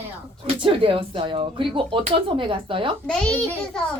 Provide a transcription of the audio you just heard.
구출되었어요. 그리고 어떤 섬에 갔어요? 메이드 섬.